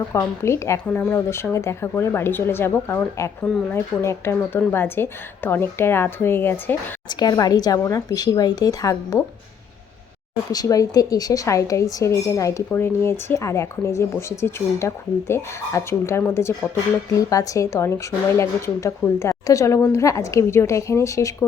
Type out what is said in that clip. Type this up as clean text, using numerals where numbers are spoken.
Complete. এখন আমরা ওদের সঙ্গে দেখা করে বাড়ি চলে যাব, কারণ এখন মনে হয় 12:45টার মতন বাজে, তো অনেকটাই রাত হয়ে গেছে। আজকে আর বাড়ি যাব না, পিসির বাড়িতেই থাকবো। পিসি বাড়িতে এসে শাড়ি টাড়ি ছেড়ে এই যে নাইটি পরে নিয়েছি, আর এখন এই যে বসেছি চুলটা খুলতে। আর চুলটার মধ্যে যে কতগুলো ক্লিপ আছে, তো অনেক সময় লাগবে চুলটা খুলতে। তো চলো বন্ধুরা, আজকে ভিডিওটা এখানেই শেষ।